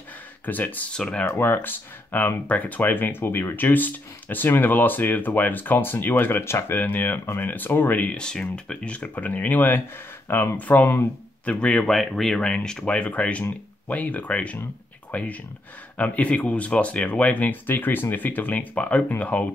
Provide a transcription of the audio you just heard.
because that's sort of how it works. Brackets wavelength will be reduced. Assuming the velocity of the wave is constant, you always got to chuck that in there. I mean, it's already assumed, but you just got to put it in there anyway. From the rearranged wave equation, F equals velocity over wavelength, decreasing the effective length by opening the hole.